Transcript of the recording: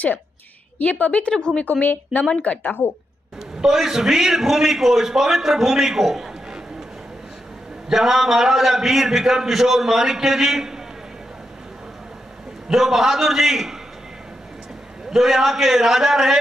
ये पवित्र भूमि को मैं नमन करता हूँ। तो इस वीर भूमि को, इस पवित्र भूमि को, जहां महाराजा वीर विक्रम किशोर माणिक्य जी, जो बहादुर जी, जो यहाँ के राजा रहे।